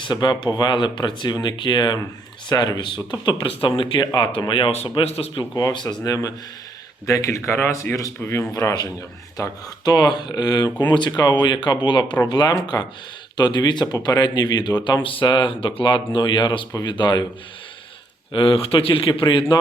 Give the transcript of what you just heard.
Себе повели працівники сервісу, тобто представники Атома. Я особисто спілкувався з ними декілька разів і розповім враження. Так, кому цікаво, яка була проблемка, то дивіться попереднє відео, там все докладно я розповідаю. Хто тільки приєднався,